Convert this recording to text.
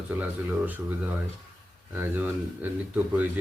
চলাচলের অসুবিধা হয়, যেমন নিত্য প্রয়োজনীয়।